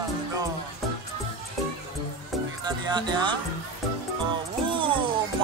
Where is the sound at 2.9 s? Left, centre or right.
Centre.